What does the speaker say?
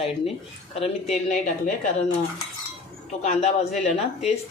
साईडने, कारण मी तेल नाही टाकलं आहे, कारण तो कांदा भाजलेला ना तेच.